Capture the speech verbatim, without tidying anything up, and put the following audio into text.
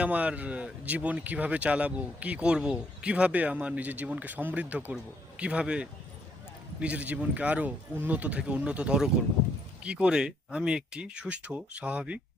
আমার জীবন কিভাবে চালাবো, কি করব, কিভাবে আমার নিজের জীবনকে সমৃদ্ধ করব, কিভাবে নিজের জীবনকে আরও উন্নত থেকে উন্নততর করব, কি করে আমি একটি সুষ্ঠু স্বাভাবিক।